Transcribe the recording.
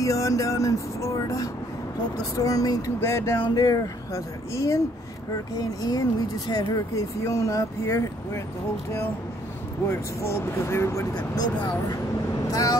On down in Florida. Hope the storm ain't too bad down there. Ian, Hurricane Ian. We just had Hurricane Fiona up here. We're at the hotel where it's full because everybody got no power.